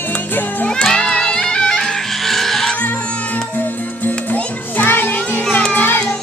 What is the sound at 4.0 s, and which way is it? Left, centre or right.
Music, left.